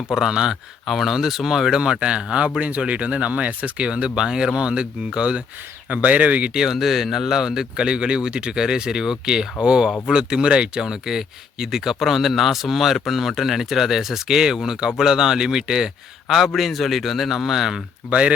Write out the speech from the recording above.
போடுறானா, அவனை வந்து சும்மா விட மாட்டேன் அப்படின்னு சொல்லிட்டு வந்து நம்ம எஸ்எஸ்கே வந்து பயங்கரமாக வந்து பைரவிக்கிட்டே வந்து நல்லா வந்து கழுவி கழுவி ஊற்றிட்டுருக்காரு. சரி ஓகே, ஓ அவ்வளோ திமிராயிடுச்சு அவனுக்கு, இதுக்கப்புறம் வந்து நான் சும்மா இருப்பேன்னு மட்டும் நினச்சிடாத எஸ்எஸ்கே, உனக்கு அவ்வளோதான் லிமிட்டு அப்படின்னு சொல்லிட்டு வந்து நம்ம பைரவி.